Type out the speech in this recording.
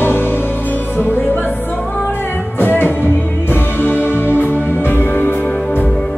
それはそれでいい。